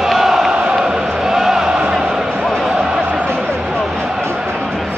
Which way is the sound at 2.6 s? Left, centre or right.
Centre.